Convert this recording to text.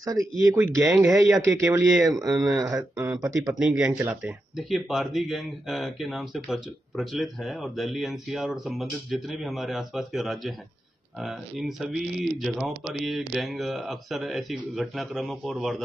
Sir, ये कोई gang है या कि केवल ये पति पत्नी गैंग चलाते हैं? देखिए, पारधी गैंग के नाम से प्रचलित है और दिल्ली एनसीआर और संबंधित जितने भी हमारे आसपास के राज्य हैं, इन सभी जगहों पर ये गैंग अक्सर ऐसी घटनाक्रमों को और वारदातों।